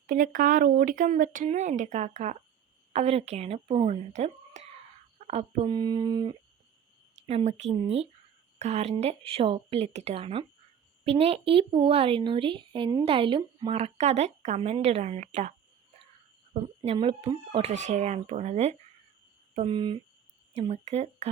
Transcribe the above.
പിന്നെ കാർ ഓടിക്കാൻ പറ്റുന്ന എന്റെ കാക്ക, അവരൊക്കെയാണ് പോകുന്നത്. അപ്പം നമുക്കിനി കാറിന്റെ ഷോപ്പിലെത്തിയിട്ട് കാണാം. പിന്നെ ഈ പൂവ് അറിയുന്നവർ എന്തായാലും മറക്കാതെ കമന്റ് ഇടണം കേട്ടോ. അപ്പം നമ്മളിപ്പം ഓട്ടോറിക്ഷയിലാണ് പോണത്. അപ്പം നമുക്ക്.